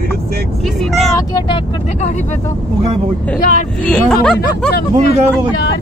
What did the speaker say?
किसी ने आके अटैक कर दे गाड़ी पे तो। वो गायब हो गई। यार प्लीज वो भी गायब हो गई। यार।